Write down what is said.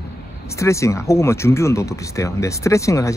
스트레칭 혹은 뭐 준비 운동도 비슷해요. 근데 스트레칭을 하실